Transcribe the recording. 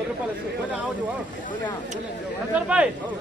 10 रुपये.